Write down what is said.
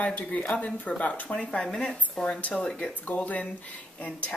Degree oven for about 25 minutes or until it gets golden and